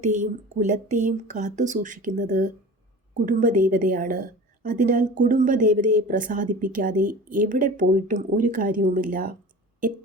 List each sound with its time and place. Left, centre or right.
0.0 s a woman's voice: right